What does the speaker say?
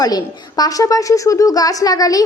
বলেন। পাশাপাশি শুধু গাছ লাগালেই